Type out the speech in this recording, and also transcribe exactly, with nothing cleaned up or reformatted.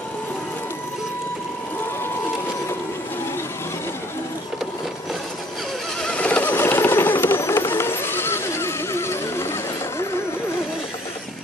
(no speech)